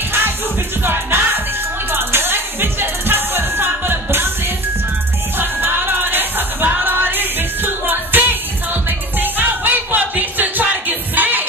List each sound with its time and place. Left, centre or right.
0.8 s music: right
5.4 s music: right